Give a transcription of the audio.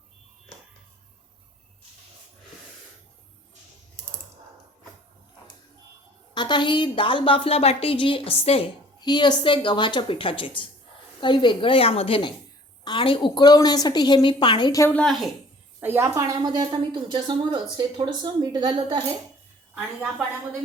आता ही दाल बाफला बाटी जी असते ही असते गव्हाच्या पिठाचीच, काही वेगळं यामध्ये नाही. आणि उकळवण्यासाठी हे मी पाणी ठेवलं आहे. तर या पाण्यामध्ये आता मी तुमच्यासमोरच हे थोडंसं मीठ घालत आहे आणि या पाण्यामध्ये.